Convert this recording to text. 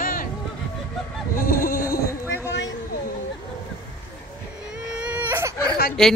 We're going home.